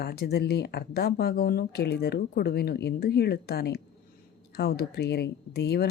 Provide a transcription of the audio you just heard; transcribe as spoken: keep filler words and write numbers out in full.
ರಾಜ್ಯದಲ್ಲಿ ಅರ್ಧ ಭಾಗವನ್ನು ಕೇಳಿದರೂ ಕೊಡುವೆನು ಎಂದು ಹೇಳುತ್ತಾನೆ. ಹೌದು ಪ್ರಿಯರೇ, ದೇವರ.